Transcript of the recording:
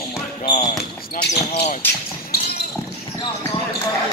Oh my God, it's not that hard.